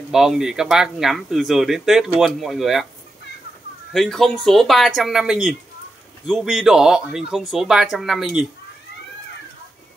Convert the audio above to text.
Bông thì các bác ngắm từ giờ đến Tết luôn mọi người ạ. Hình không số 350.000. Ruby đỏ hình không số 350.000.